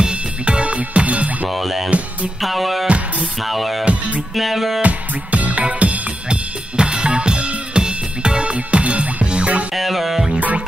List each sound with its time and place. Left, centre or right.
0.0 s music: right
1.5 s speech: centre
2.4 s music: centre
4.8 s music: right
6.8 s music: right
9.8 s music: centre